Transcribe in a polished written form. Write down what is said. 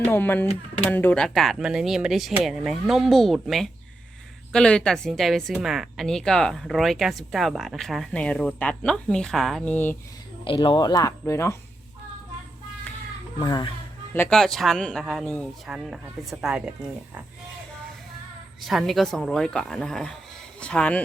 นมมันโดนอากาศมันในนี่ไม่ได้แช่ใช่ไหมนมบูดไหม ก็เลยตัดสินใจไปซื้อมา อันนี้ก็199 บาทนะคะ ในโรตัสเนาะมีขา มีไอ้ล้อลากด้วยเนาะ มา แล้วก็ชั้นนะคะ นี่ชั้นนะคะ เป็นสไตล์แบบนี้นะคะ ชั้นนี่ก็200กว่านะคะ ชั้น